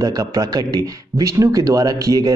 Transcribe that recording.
का प्राकट्य विष्णु के द्वारा किए गए।